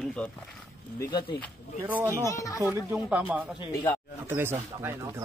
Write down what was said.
Buntot. Bigat eh. Pero ano, solid yung tama kasi. Ito guys oh.